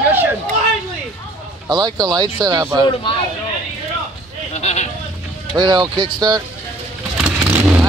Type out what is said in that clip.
I like the light setup on it. Look at that old kickstart.